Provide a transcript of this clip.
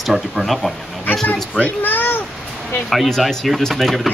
Start to burn up on you, and they'll eventually just break. I use ice here just to make everything.